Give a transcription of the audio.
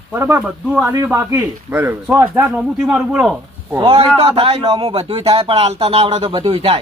બરોબર, બધું આલ્યું બાકી. બરોબર. 100,000 નોમું થયું મારું, બોલો. હોય તો થાય નોમું, બધુંય થાય, પણ હાલતા ના આવડે તો બધુંય થાય.